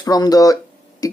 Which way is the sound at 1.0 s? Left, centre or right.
Left.